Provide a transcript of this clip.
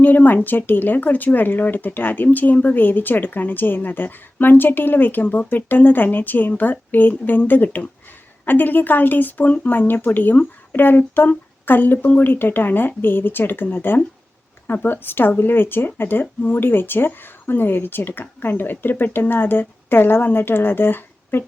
ഇനി ഒരു മൺചട്ടിയിൽ കുറച്ച് വെള്ളം എടുത്തിട്ട് ആദ്യം ചേമ്പ് വേവിച്ചെടുക്കുകയാണ് ചെയ്യുന്നത്. മൺചട്ടിയിൽ വെക്കുമ്പോൾ പെട്ടെന്ന് തന്നെ ചേമ്പ് വെന്ത് കിട്ടും. അതിലേക്ക് 1/4 ടീസ്പൂൺ മഞ്ഞൾപ്പൊടിയും ഒരല്പം കല്ലുപ്പും കൂടി ഇട്ടിട്ടാണ് വേവിച്ചെടുക്കുന്നത്. അപ്പോൾ സ്റ്റൗവിൽ വെച്ച് അത് മൂടി വെച്ച് ഒന്ന് വേവിച്ചെടുക്കാം. കണ്ടോ എത്ര പെട്ടെന്ന് അത് തിള വന്നിട്ടുള്ളത്.